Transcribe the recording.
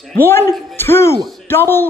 1, 2, double.